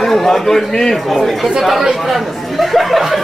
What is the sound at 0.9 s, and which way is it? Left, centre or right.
Speech, centre.